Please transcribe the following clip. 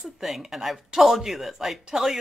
The thing, and I've told you this, I tell you.